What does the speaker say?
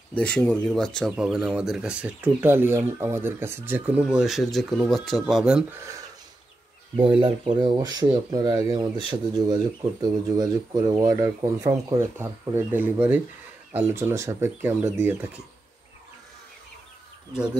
দেশি মুরগির বাচ্চা পাবেন আমাদের কাছে। টোটালি আমাদের কাছে যে কোনো বয়সের যে কোনো বাচ্চা পাবেন। ব্রয়লার পরে অবশ্যই আপনারা আগে আমাদের সাথে যোগাযোগ করতে হবে, যোগাযোগ করে অর্ডার কনফার্ম করে তারপরে ডেলিভারি আলোচনা সাপেক্ষে আমরা দিয়ে থাকি। যাদের।